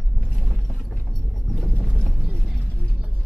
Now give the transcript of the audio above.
正在通过。